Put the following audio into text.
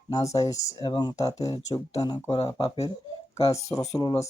নাজায়েজ এবং তাতে যোগদান করা পাপের কাজ। রাসূলুল্লাহ।